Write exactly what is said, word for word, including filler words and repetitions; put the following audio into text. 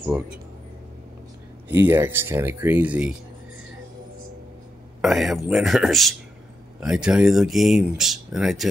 He acts kinda crazy. I have winners. I tell you the games, and I tell